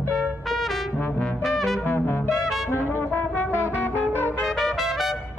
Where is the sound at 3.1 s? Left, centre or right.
Left.